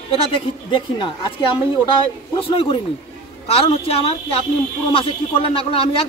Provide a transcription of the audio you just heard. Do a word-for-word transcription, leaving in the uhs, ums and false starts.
এটা দেখি দেখি না। আজকে আমি ওটা প্রশ্নই করিনি, কারণ হচ্ছে আমার কি আপনি পুরো মাসে কি করলেন না করলেন আমি এক।